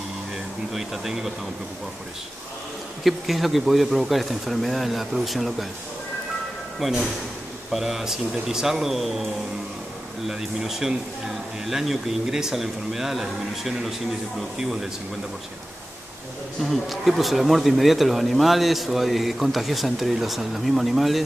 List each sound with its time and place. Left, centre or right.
0.7 s speech: centre
3.0 s speech: centre
6.8 s speech: centre
16.6 s speech: centre